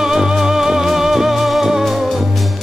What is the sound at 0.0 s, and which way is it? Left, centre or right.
Music, centre.